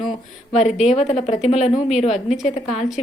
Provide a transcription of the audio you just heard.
వారి దేవతల ప్రతిమలను మీరు అగ్నిచేత కాల్చి.